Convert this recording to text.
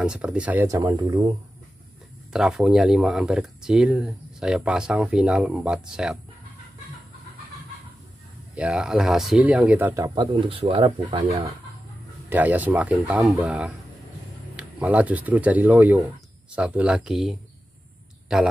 Seperti saya zaman dulu, trafonya 5 ampere kecil, saya pasang final 4 set. Ya, alhasil yang kita dapat untuk suara bukannya daya semakin tambah, malah justru jadi loyo. Satu lagi, dalam